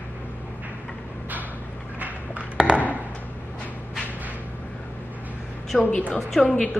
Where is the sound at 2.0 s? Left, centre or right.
Right.